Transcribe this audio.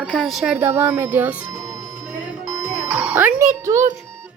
Arkadaşlar, devam ediyoruz. Anne dur.